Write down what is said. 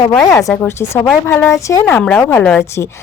সবাই আশা করছি সবাই ভালো আছেন, আমরাও ভালো আছি।